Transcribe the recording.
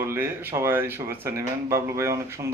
করলে সবাই শুভেচ্ছা নেবেন। বাবলু ভাই অনেক সুন্দর।